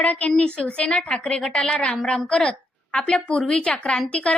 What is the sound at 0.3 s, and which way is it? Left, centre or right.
A woman's voice, centre.